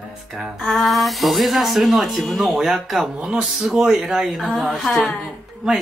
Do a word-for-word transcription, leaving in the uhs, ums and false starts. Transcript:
ないですか。あー、土下座するのは自分の親か、ものすごい偉いなんか人、はい。まあ。